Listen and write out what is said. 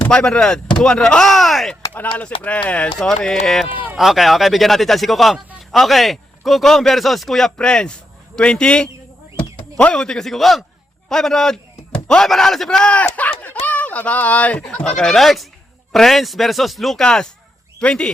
500, 200. Ay! Panalo si Prince. Sorry. Okay. Bigyan natin chance si Kukong. Okay. Kukong versus Kuya Prince. 20. Hoy, unti ka si Kukong. 500. Hoy, panalo si Prince! Bye-bye. Okay, next. Prince versus Lucas. 20.